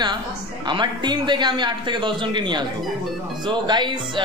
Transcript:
না, আমার টিম থেকে আমি 8 থেকে 10 জনকে নিয়ে আসবো। So guys,